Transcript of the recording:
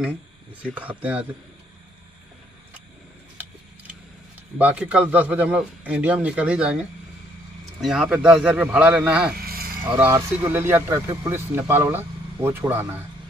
नहीं, इसी खाते हैं आज। बाकी कल 10 बजे हम लोग इंडिया में निकल ही जाएंगे। यहाँ पे 10,000 रुपये भाड़ा लेना है और आरसी जो ले लिया ट्रैफिक पुलिस नेपाल वाला वो छुड़ाना है।